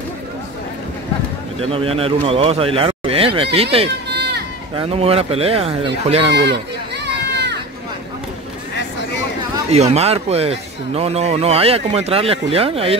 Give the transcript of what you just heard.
Metiendo bien el 1-2 ahí largo. Bien, repite. Está dando muy buena pelea el Julián Angulo. Y Omar, pues, no haya cómo entrarle a Julián. Ahí.